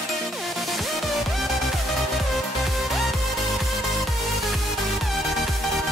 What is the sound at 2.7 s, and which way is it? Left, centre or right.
Music, centre.